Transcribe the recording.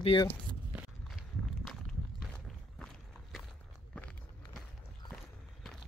View.